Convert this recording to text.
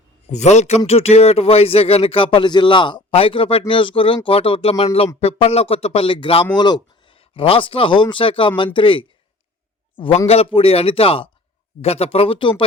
Welcome to TV Vizag. Anakapalli జిల్లా పాయకరావుపేట నియోజకవర్గం కోటవురట్ల మండలం పిప్పళ్ల కొత్తపల్లి గ్రామంలో రాష్ట్ర హోంశాఖ మంత్రి వంగలపూడి అనిత గత ప్రభుత్వంపై